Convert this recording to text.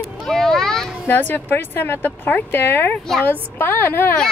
Yeah. That was your first time at the park there. Yeah. That was fun, huh?